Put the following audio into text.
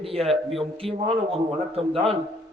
மிக முக்கியமான ஒரு வணக்கம் தான்.